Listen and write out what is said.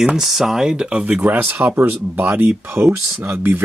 Inside of the grasshopper's body posts. Now it'd be